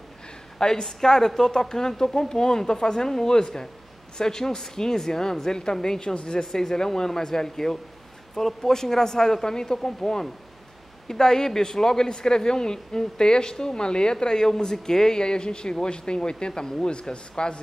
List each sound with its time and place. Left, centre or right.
0.6 s a woman's voice: centre